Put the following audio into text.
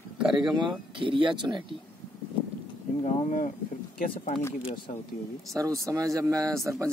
करेगमा, खेरिया, चुनैटी। इन गांवों में फिर कैसे पानी की व्यवस्था होती होगी? सर उस समय जब मैं सरपंच